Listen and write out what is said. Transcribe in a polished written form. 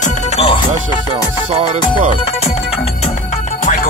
That shit sounds solid as fuck.